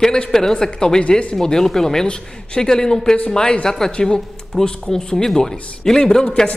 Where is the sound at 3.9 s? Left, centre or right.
Left.